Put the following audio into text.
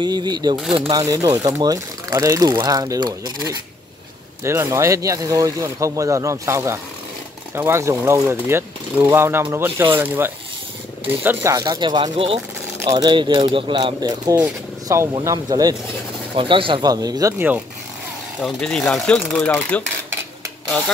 Quý vị đều có quyền mang đến đổi tấm mới. Ở đây đủ hàng để đổi cho quý vị. Đấy là nói hết nhẽ thế thôi chứ còn không bao giờ nó làm sao cả. Các bác dùng lâu rồi thì biết, dù bao năm nó vẫn trơ ra như vậy. Thì tất cả các cái ván gỗ ở đây đều được làm để khô sau một năm trở lên. Còn các sản phẩm thì rất nhiều. Còn cái gì làm trước chúng tôi giao trước. Các